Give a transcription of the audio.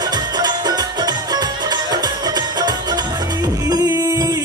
(no speech)